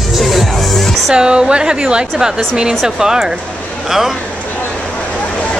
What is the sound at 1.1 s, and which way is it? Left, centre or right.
A woman's voice, centre.